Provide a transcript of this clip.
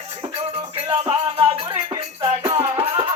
ఇంద్రుడు కిలవాన గురిపించగా.